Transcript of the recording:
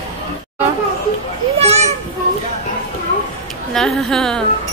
Na.